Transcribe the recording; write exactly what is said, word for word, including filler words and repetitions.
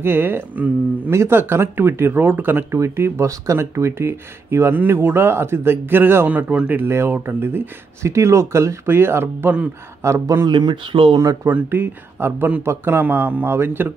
అలాగే మిగతా connectivity, road connectivity, bus connectivity ఇవన్నీ కూడా అతి దగ్గరగా ఉన్నటువంటి లేఅవుట్ అండి ఇది. సిటీలో కలిసిపోయి అర్బన్ అర్బన్ లిమిట్స్లో ఉన్నటువంటి, అర్బన్ పక్కన మా మా వెంచర్.